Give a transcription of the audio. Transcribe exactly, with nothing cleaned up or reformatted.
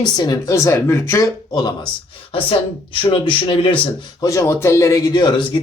Kimsenin özel mülkü olamaz. Ha sen şunu düşünebilirsin. Hocam otellere gidiyoruz.